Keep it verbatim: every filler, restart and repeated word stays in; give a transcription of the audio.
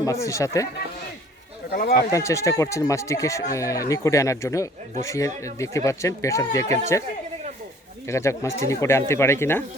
মাছটির সাথে। আপনার চেষ্টা করছেন মাছটিকে আহ, নিকটে আনার জন্য। বসিয়ে দেখতে পাচ্ছেন, প্রেশার দিয়ে খেলছে। দেখা যাক মাছটি নিকটে আনতে পারে কিনা।